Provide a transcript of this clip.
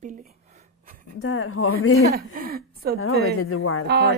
Billy. Där har vi ett litet wildcard. Ja.